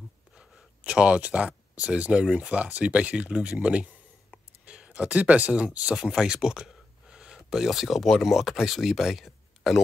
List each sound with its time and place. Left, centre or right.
0.3 s speech: centre
5.9 s speech: centre